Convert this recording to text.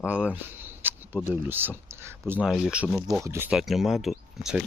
Але подивлюся. Бо знаю, якщо на двох достатньо меду, цей.